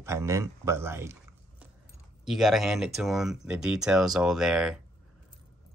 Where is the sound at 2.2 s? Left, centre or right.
Centre.